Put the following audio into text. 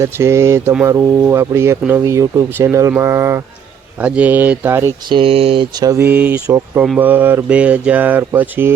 છે તમારું આપણી એક નવી યુટ્યુબ ચેનલમાં. આજે તારીખ છે 26 ઓક્ટોબર 2025.